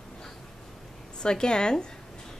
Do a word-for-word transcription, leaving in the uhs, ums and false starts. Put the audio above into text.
So again,